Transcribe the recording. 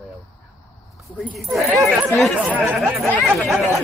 Were you?